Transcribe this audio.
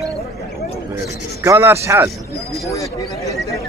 Canard شحال؟